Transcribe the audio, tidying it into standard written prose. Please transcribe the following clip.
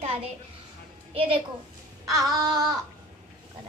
दे। ये देखो आ।